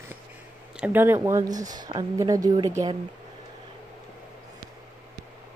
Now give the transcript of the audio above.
I've done it once. I'm gonna do it again.